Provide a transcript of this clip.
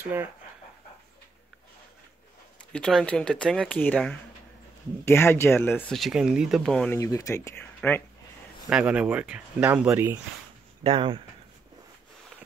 Smart. You're trying to entertain Akira, get her jealous so she can leave the bone and you can take it, right? Not gonna work. Down, buddy. Down.